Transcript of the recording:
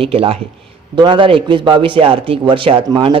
केला आहे. 2021-22 या आर्थिक वर्षात महानगर.